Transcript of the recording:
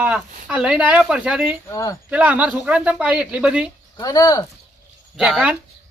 આ લઈને આવ્યો પરસાદી. હા. પેલા અમારા છોકરાને તમ પાઈ એટલી બધી? કને? જેકાન.